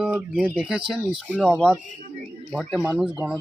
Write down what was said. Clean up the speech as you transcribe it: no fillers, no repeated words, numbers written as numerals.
গিয়ে দেখেছেন স্কুলে অবাধ ঘটে মানুষ গণ।